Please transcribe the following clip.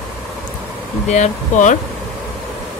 দেওয়ার পর।